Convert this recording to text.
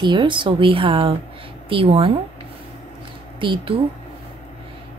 Here, so we have T1, T2,